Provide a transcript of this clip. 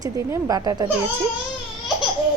দিনে বাটাটা দিয়েছি।